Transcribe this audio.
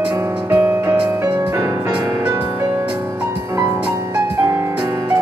(no speech)